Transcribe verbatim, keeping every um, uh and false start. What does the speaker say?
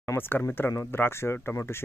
नमस्कार मित्रांनो, द्राक्ष टोमॅटो.